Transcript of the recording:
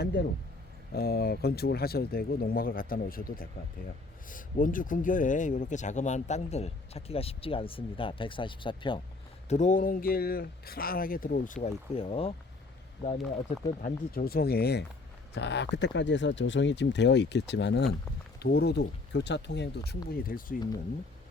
반대로 건축을 하셔도 되고 농막을 갖다 놓으셔도 될 것 같아요. 원주 근교에 이렇게 자그마한 땅들 찾기가 쉽지가 않습니다. 144평 들어오는 길 편안하게 들어올 수가 있고요. 그 다음에 어쨌든 단지 조성에 자 그때까지 해서 조성이 지금 되어 있겠지만은 도로도 교차 통행도 충분히 될 수 있는.